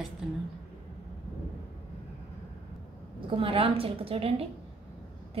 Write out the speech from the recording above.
చేస్తున్నాను. ఇదిగో మా రామచిలుక చూడండి.